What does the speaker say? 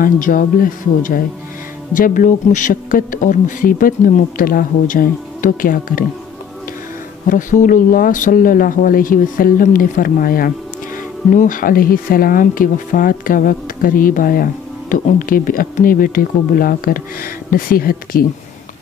Jobless हो जाए, जब लोग मुशक्क़त और मुसीबत में मुब्तला हो जाएं तो क्या करें। रसूलुल्लाह सल्लल्लाहु अलैहि वसल्लम ने फ़रमाया, नूह अलैहिस्सलाम की वफ़ात का वक्त करीब आया तो उनके अपने बेटे को बुलाकर नसीहत की।